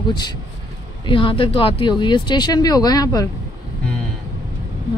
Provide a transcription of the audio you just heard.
कुछ यहाँ तक तो आती होगी। ये स्टेशन भी होगा यहाँ पर।